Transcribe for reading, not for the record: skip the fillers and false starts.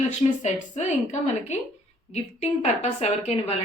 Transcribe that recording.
Lakshmi sets ఇంకా మనకి gifting purpose ఎవరికైనా ఇవ్వాలంటే.